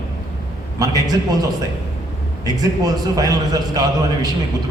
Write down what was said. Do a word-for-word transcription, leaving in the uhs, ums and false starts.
మనకి exit polls వస్తాయి. Exit polls final results కాదు అనే విషయం మీకు గుర్తు.